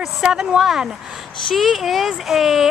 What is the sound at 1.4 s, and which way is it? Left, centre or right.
Speech, centre.